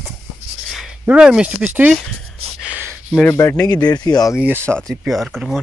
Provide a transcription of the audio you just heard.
You're right, Mr. Pisty. मेरे बैठने की देर थी, आ गई है साथ ही प्यार करवाने।